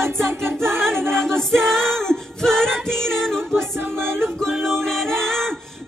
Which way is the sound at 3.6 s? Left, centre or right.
Right.